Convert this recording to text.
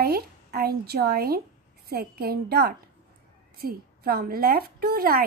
And join second dot. See, from left to right.